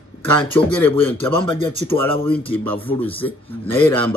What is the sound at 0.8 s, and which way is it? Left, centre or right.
Speech, centre.